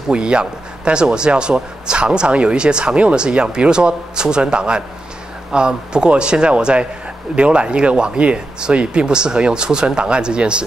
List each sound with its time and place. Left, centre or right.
0.1 s speech: right